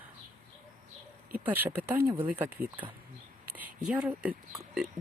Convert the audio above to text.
І перше питання — велика квітка. Я